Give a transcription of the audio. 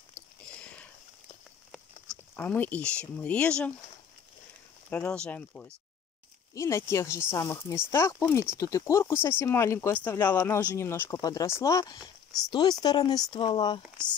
А мы ищем, мы режем, продолжаем поиск. И на тех же самых местах, помните, тут и корку совсем маленькую оставляла, она уже немножко подросла. С той стороны ствола, с